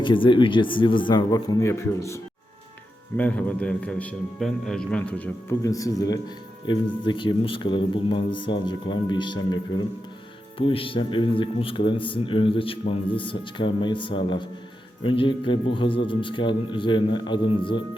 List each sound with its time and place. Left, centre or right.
0.0 s a man's voice: centre